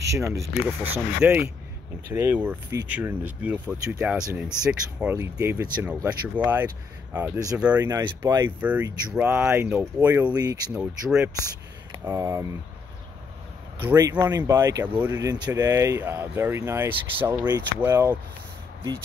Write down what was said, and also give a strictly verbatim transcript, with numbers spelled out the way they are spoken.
On this beautiful sunny day, and today we're featuring this beautiful two thousand six Harley Davidson Electra Glide. Uh, this is a very nice bike, very dry, no oil leaks, no drips. Um, great running bike. I rode it in today. Uh, very nice, accelerates well. V